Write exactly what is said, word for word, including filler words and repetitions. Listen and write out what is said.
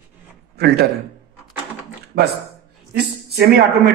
Filter है। बस इस सेमी ऑटोमेटिक।